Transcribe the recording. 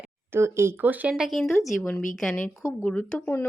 তো এই কোশ্চেনটা কিন্তু জীবন বিজ্ঞানের খুব গুরুত্বপূর্ণ।